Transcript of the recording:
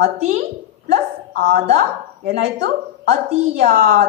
ಅತಿ ಪ್ಲಸ್ ಆದ ಏನಾಯ್ತು? ಅತಿಯಾದ.